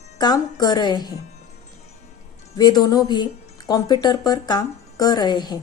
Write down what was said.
काम कर रहे हैं। वे दोनों भी कंप्यूटर पर काम कर रहे हैं।